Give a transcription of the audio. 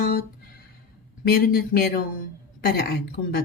Meron at merong paraan, kumbaga.